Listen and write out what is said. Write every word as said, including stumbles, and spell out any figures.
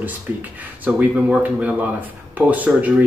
To speak. So we've been working with a lot of post-surgery.